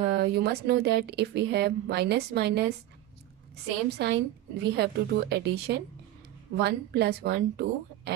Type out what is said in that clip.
You must know that if we have minus minus same sign, we have to do addition. 1 plus 1 2.